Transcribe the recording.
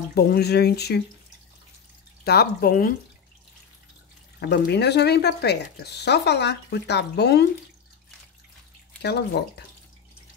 Bom, gente. Tá bom. A Bambina já vem pra perto. É só falar o tá bom que ela volta.